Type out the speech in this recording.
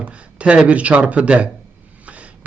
T1 çarpı D.